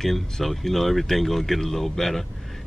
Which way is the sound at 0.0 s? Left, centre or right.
Centre.